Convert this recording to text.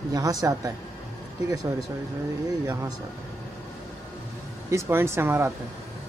यहाँ से आता है, ठीक है, सॉरी, ये यहाँ से आता है, इस पॉइंट से हमारा आता है।